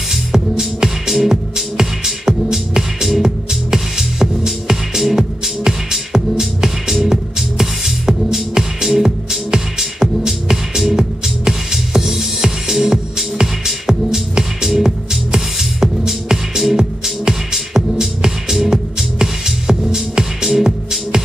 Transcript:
(no speech)